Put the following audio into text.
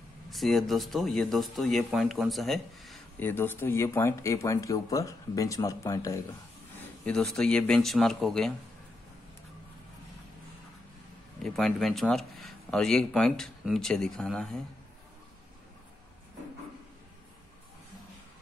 सी दोस्तों, ये पॉइंट कौन सा है, ये दोस्तों ये point A point के ऊपर बेंचमार्क पॉइंट आएगा। ये दोस्तों ये बेंचमार्क हो गया, ये पॉइंट बेंचमार्क, और ये पॉइंट नीचे दिखाना है।